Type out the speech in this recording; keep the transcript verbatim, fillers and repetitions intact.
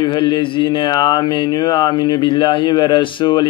Eyyühellezine amenu aminu billahi ve resuli.